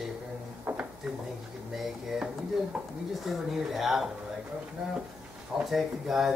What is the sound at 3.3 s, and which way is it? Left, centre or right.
Speech, centre.